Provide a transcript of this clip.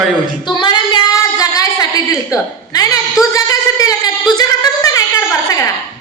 पाहिजे होती. तुम्हाला म्या जगायसाठी दिलत. नाही नाही, तू जगायसाठी दिलं काय? तुझ्या हातात होता काय कारभार सगळा?